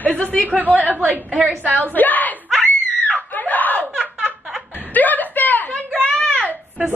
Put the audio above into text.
Is this the equivalent of Harry Styles? Like, yes! I know! Do you understand? Congrats! This